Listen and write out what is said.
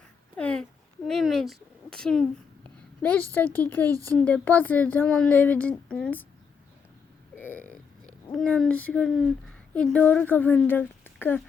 Evet. Mehmet şimdi 5 dakika içinde puzzle'ı tamamlayabilirsiniz. Yanlış doğru kapanacak.